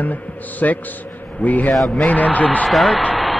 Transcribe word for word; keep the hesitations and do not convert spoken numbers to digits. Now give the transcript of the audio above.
Six. We have main engine start.